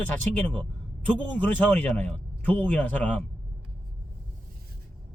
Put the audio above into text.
잘 챙기는 거. 조국은 그런 차원이잖아요. 조국이라는 사람.